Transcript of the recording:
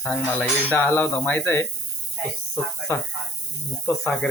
सांग मला. एकदा आला होता, माहित आहे? नुसतं साखर.